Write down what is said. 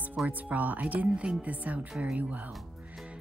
Sports bra. I didn't think this out very well.